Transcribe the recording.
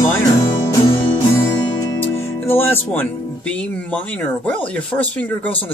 minor. And the last one, B minor. Well, your first finger goes on the